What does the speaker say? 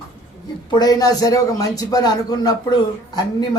ఎప్పుడైనా సరే ఒక మంచి పని అనుకున్నప్పుడు అన్ని.